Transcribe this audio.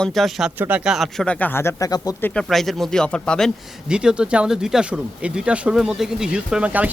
50, 700 টাকা, 800 টাকা, 1000 টাকা, প্রত্যেকটা প্রাইসের মধ্যেই অফার পাবেন। দ্বিতীয়ত হচ্ছে আমাদের দুইটা শোরুম, এই দুইটা শোরুমের মধ্যে কিন্তু হিউজ পরিমাণ কালেকশন।